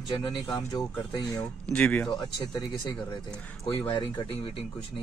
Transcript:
Genuinely काम जो करते ही है वो। जी भैया। तो अच्छे तरीके से ही कर रहे थे, कोई वायरिंग कटिंग वीटिंग कुछ नहीं।